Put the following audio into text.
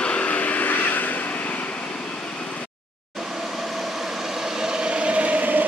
(no speech)